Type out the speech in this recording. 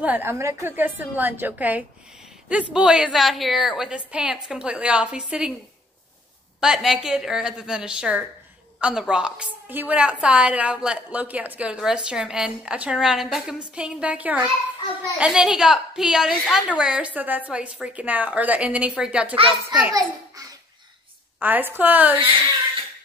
I'm gonna cook us some lunch, okay? This boy is out here with his pants completely off. He's sitting butt naked, or other than a shirt, on the rocks. He went outside and I let Loki out to go to the restroom, and I turned around and Beckham's peeing in the backyard. And then he got pee on his underwear, so that's why he's freaking out. And then he freaked out, took off his pants. Eyes closed.